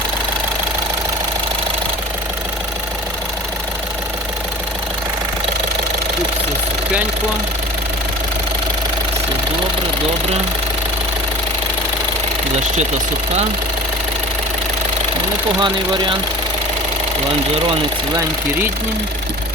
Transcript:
Тут все сухенько. Все добре, добре. Защита суха. Ну, непоганий варіант. Лонжерони ціленькі, рідні.